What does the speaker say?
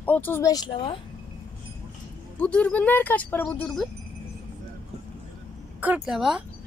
35 leva. Bu dürbünler kaç para bu dürbün? 40 leva.